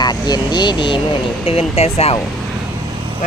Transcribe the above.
าศเย็นดีดีมื้อนี้ตื่นแต่เช้า